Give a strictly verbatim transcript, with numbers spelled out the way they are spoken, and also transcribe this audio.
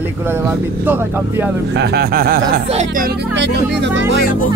Película de Barbie, todo ha cambiado. Ya sé que el camino.